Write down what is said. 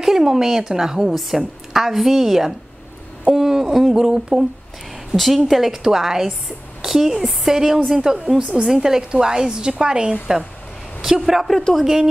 Naquele momento, na Rússia, havia um grupo de intelectuais que seriam os intelectuais de 40, que o próprio Turgenev